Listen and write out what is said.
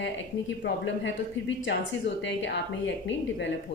Acne की problem है, तो फिर भी चांसेस होते हैं कि आप में ये एक्ने डेवलप हो।